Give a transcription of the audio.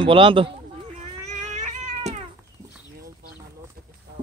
Volando.